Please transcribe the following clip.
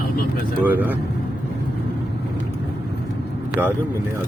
Alman mezarı. Böyle. Yarın mı ne?